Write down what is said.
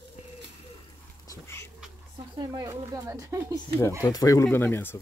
Cóż. To są w sumie moje ulubione części. Wiem, to twoje ulubione mięso.